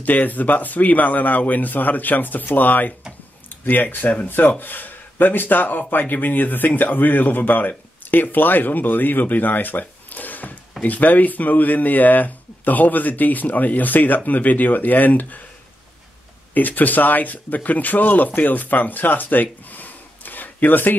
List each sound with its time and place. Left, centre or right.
0.0 s speech: left
16.5 s speech: left